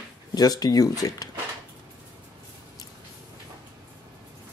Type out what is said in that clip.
Just use it.